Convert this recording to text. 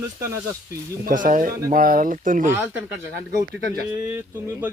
तणाच असतोय ही. कसं आहे, माळाला तणलंय. माल तणकट जास्त आणि गवती तण जास्त. हे तुम्ही.